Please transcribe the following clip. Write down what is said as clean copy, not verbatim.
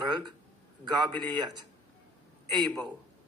Qabiliyyət. Able.